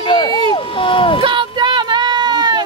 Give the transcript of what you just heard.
Kom dames!